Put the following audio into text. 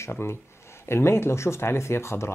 بشرني. الميت لو شفت عليه ثياب خضراء.